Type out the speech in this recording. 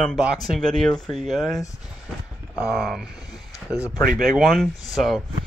Unboxing video for you guys. This is a pretty big one, so.